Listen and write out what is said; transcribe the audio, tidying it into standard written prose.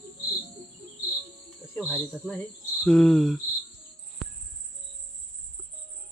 कसे बाहेर येतात ना हे. हम्म.